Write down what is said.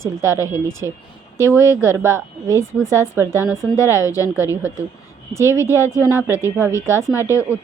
શીલતા રહેલી છે. તેઓએ ગરબા, વેશભૂષા સ્પર્ધાનું સુંદર આયોજન કર્યું હતું, જે વિદ્યાર્થીઓના પ્રતિભા વિકાસ માટે.